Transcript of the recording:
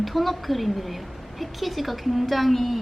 톤업 크림이래요. 패키지가 굉장히